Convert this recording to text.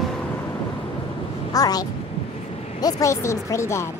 Alright. This place seems pretty dead.